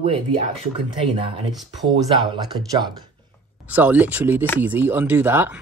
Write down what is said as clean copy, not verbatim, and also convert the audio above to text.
With the actual container, and it just pours out like a jug. So literally this easy, undo that.